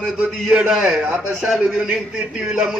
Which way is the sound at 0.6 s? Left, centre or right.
Centre.